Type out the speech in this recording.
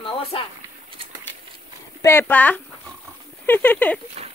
Pepa.